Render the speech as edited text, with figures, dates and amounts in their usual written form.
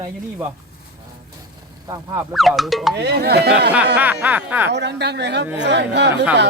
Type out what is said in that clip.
ไหนอยู่นี่บ่ สร้างภาพหรือเปล่าหรือ เอาดังๆเลยครับสร้างภาพหรือเปล่า